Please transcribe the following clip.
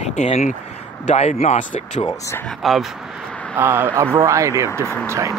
in diagnostic tools of a variety of different types.